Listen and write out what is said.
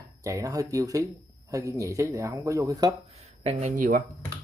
Chạy nó hơi kêu xí, hơi kêu nhẹ xí thì không có vô cái khớp răng ngay nhiều á.